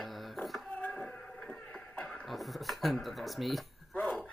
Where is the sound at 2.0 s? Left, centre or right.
Centre.